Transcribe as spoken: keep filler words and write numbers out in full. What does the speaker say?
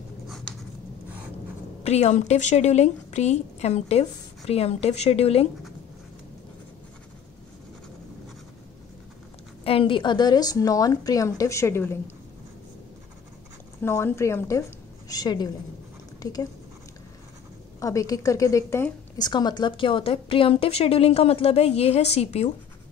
Preemptive scheduling, preemptive preemptive scheduling and the other is non preemptive scheduling, non preemptive scheduling. ठीक है, अब एक एक करके देखते हैं इसका मतलब क्या होता है। प्रीएम्प्टिव शेड्यूलिंग का मतलब है ये है C P U.